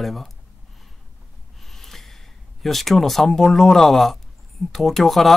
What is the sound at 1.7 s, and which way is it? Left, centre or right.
Snort, centre.